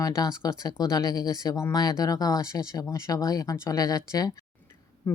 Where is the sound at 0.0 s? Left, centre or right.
Left.